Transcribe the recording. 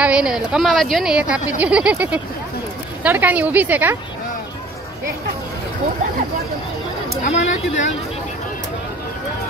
આવે એને એટલે કમાવા દ્યો ને, એક આપી દ્યો ને. તડકાની ઊભી છે કા? આમાં નાખી દે.